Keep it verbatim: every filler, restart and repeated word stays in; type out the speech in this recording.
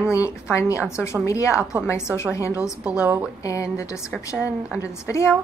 Find me on social media. I'll put my social handles below in the description under this video.